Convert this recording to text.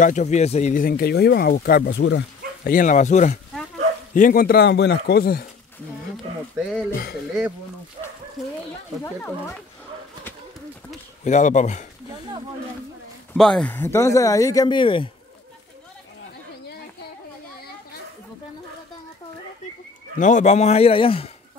Muchachos, fíjese, y dicen que ellos iban a buscar basura, ahí en la basura. Y encontraban buenas cosas. Como tele, teléfono. Sí, yo no voy. Cuidado, papá. Yo no voy ahí. Vaya, entonces, ¿ahí quién vive? La señora que viene allá atrás. ¿Por qué no se lo dan a todos aquí? No, vamos a ir allá.